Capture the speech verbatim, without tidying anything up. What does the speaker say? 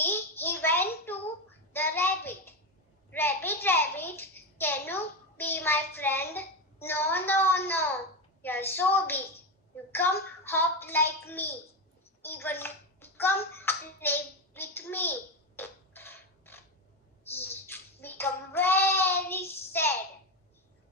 He went to the rabbit. Rabbit, rabbit, can you be my friend? No, no, no. You're so big. You come hop like me. Even you come play with me. He become very sad.